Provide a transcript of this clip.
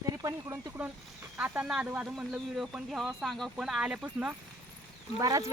तरी पण इकडून तिकडून आता नादवाद म्हणलं व्हिडिओ पण घ्यावा, सांगावं. पण आल्यापासून बराच.